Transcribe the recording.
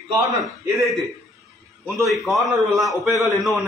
Corner ఏదైతే ఉందో ఈ కార్నర్ వల్ల ఉపయోగాలు ఎన్నో ఉన్నాయి.